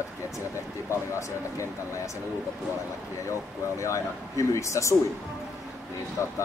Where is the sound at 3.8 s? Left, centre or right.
Left.